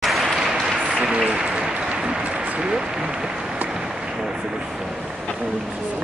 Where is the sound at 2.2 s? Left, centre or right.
Right.